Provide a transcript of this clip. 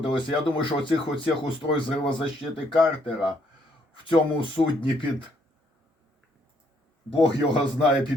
Я думаю, що оцих устройств взрывозащиты Картера в цьому судні під, Бог його знає, під.